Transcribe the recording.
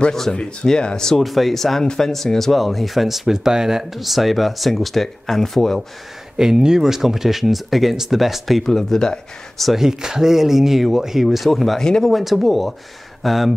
Britain. Yeah, sword feats and fencing as well. And he fenced with bayonet, sabre, singlestick and foil in numerous competitions against the best people of the day. So he clearly knew what he was talking about. He never went to war,